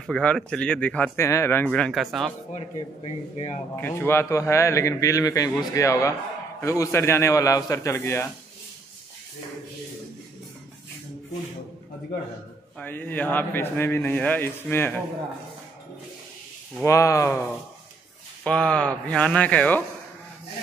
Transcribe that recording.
घर चलिए दिखाते हैं रंग बिरंग का सांप। केचुआ तो है लेकिन बिल में कहीं घुस गया होगा, तो उस सर जाने वाला उस सर चल गया। आइए यहाँ पे इसमें भी नहीं है, इसमें है। वाह वाह भयानक है वो।